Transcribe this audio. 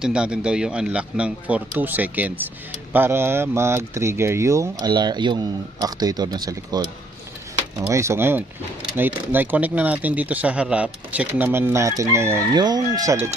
Natin daw yung unlock ng for 2 seconds para mag-trigger yung alarm, yung actuator na sa likod. Okay, so ngayon, na-connect na natin dito sa harap. Check naman natin ngayon yung sa likod.